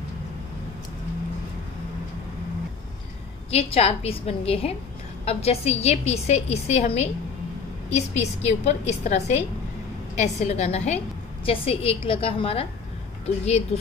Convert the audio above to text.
ये 4 पीस बन गए हैं। अब जैसे ये पीस है, इसे हमें इस पीस के ऊपर इस तरह से ऐसे लगाना है। जैसे एक लगा हमारा, तो ये दूसरा।